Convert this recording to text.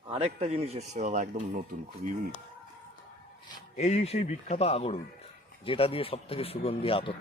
আরেকটা জিনিস এসছে দাদা, একদম নতুন, খুব ইউনিক। এই সেই বিখ্যাত আগরউড, যেটা দিয়ে সব থেকে সুগন্ধি আতর।